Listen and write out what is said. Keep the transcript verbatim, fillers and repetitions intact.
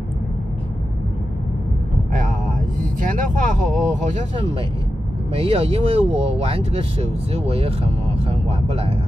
哎呀，以前的话好好像是没没有，因为我玩这个手机我也很很玩不来啊。